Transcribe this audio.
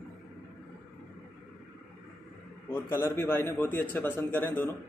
और कलर भी भाई ने बहुत ही अच्छे पसंद करे हैं दोनों।